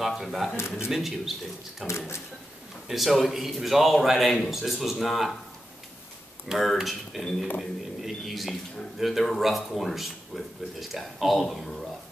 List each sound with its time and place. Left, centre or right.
0.0 s speech: centre
0.6 s speech: left
0.8 s speech: centre
1.9 s speech: left
2.9 s speech: centre
6.5 s speech: centre